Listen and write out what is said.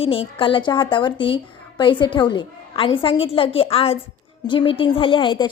तिने कलाच्या हातावरती पैसे ठेवले आणि सांगितलं की आज जी मीटिंग झाली आहे.